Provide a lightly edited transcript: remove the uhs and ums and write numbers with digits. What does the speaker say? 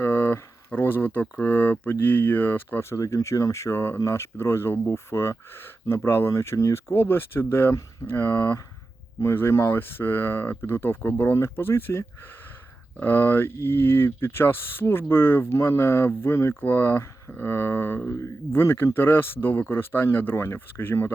Розвиток подій склався таким чином, що наш підрозділ був направлений в Чернігівську область, де ми займалися підготовкою оборонних позицій. І під час служби в мене виник інтерес до використання дронів, скажімо так.